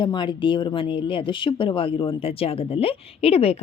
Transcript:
ಮಾಡಿ ದೇವರ ಮನೆಯಲ್ಲಿ ಅದು ಶುಭ್ರವಾಗಿರುವಂಥ ಜಾಗದಲ್ಲೇ ಇಡಬೇಕು.